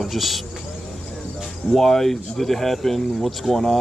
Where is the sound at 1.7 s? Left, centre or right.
Centre.